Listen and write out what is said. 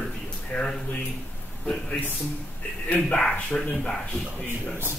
Apparently, in Bash, written in Bash.